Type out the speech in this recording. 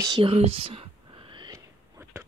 Фокусируется. Вот тут.